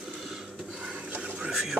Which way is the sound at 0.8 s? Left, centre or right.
Centre.